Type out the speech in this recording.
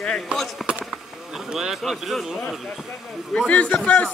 Buraya kaldırıyorum onu sordum. We finish the first.